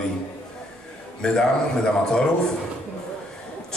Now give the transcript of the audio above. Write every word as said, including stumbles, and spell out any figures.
Mesdames, mesdamatorów.